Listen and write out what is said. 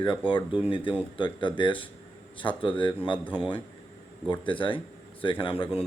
নিরাপদ, দুর্নীতিমুক্ত একটা দেশ ছাত্রদের মাধ্যমে গড়তে চাই। তো এখানে আমরা কোনো